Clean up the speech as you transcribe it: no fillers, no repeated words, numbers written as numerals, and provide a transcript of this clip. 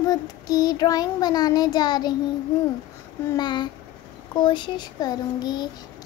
बुद्ध की ड्राइंग बनाने जा रही हूँ। मैं कोशिश करूँगी।